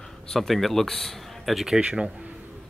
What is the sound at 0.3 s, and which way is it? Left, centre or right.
A man's voice, centre.